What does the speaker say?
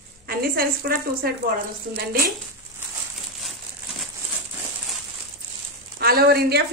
అన్ని సారీస్ కూడా two side border వస్తుందండి. All over India.